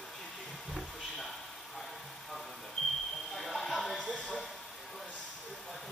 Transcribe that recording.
Kicking, pushing that right hand under. I can't raise this one. Like.